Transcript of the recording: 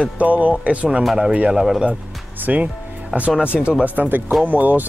Todo es una maravilla, la verdad, ¿sí? Son asientos bastante cómodos.